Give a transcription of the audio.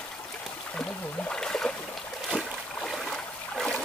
ครับผม